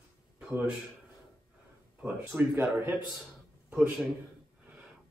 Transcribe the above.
Push, push. So we've got our hips pushing,